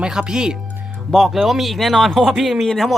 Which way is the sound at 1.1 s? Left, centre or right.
Centre.